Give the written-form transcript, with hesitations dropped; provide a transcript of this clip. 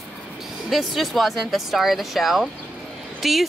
This just wasn't the star of the show. Do you